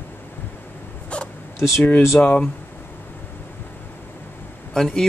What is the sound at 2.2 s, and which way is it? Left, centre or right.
Speech, left.